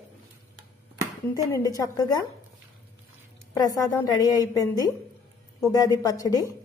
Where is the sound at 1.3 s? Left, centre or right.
Centre.